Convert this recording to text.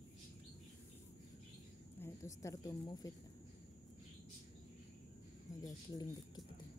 I need to start to move it. Oh, they're killing the kid.